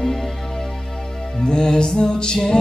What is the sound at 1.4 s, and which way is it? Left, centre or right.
Music, left.